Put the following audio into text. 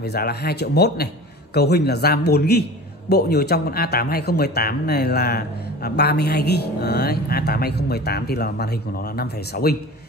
Với giá là 2,1 triệu này. Cấu hình là RAM 4 GB. Bộ nhớ trong con A8 2018 này là 32 GB. Đấy, A8 2018 thì là màn hình của nó là 5,6 inch.